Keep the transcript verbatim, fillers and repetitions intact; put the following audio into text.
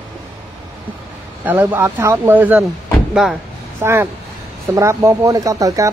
ឥឡូវបើអត់ឆោតមើលសិនបាទស្អាតសម្រាប់បងប្អូនដែលគាត់ត្រូវការ។